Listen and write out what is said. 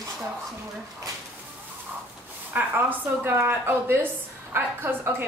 Stuff somewhere. I also got, oh, this, okay,